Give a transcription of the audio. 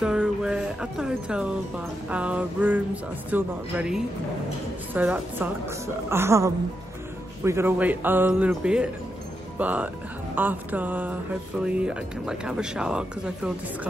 So we're at the hotel, but our rooms are still not ready, so that sucks. We gotta wait a little bit, but after, hopefully I can like have a shower because I feel disgusting.